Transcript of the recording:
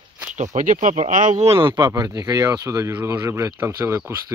Стоп, а где папоротник? А вон он, папоротник, а я отсюда вижу, он уже, блядь, там целые кусты.